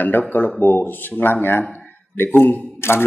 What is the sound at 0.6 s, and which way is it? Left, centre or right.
A man's voice, left.